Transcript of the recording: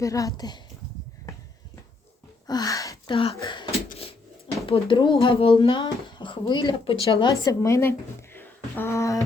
Збирати. Так. Подруга волна, хвиля почалася в мене.